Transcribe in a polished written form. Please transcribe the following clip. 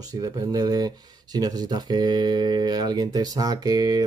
Si depende de si necesitas que alguien te saque.